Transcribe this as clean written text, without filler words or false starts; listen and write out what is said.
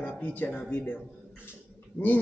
Na picha na video. Nyinyi.